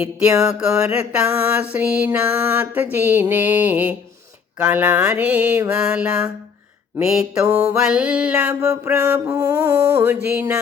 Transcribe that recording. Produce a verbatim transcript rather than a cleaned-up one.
નિત્ય કરતા શ્રીનાથજીને કાલા રે વાલા, મેં તો વલ્લભ પ્રભુજીના.